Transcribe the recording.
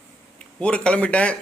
ஊருக்கு கிளம்பிட்டேன்.